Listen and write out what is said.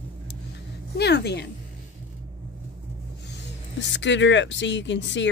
Now then, scoot her up so you can see